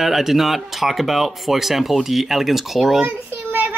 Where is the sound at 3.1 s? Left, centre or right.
Right.